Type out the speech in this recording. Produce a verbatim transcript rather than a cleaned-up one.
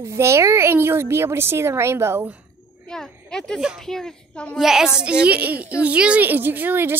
There, and you'll be able to see the rainbow. Yeah, it disappears somewhere. Yeah, it's you, you usually it usually just.